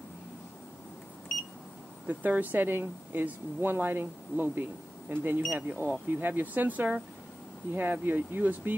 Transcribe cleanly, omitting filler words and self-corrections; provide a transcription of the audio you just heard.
The third setting is one lighting, low beam. And then you have your off. You have your sensor, you have your USB.